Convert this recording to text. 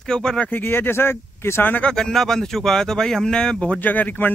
के ऊपर रखी गई है। जैसे किसान का गन्ना बंध चुका है तो भाई हमने बहुत जगह रिकमेंड।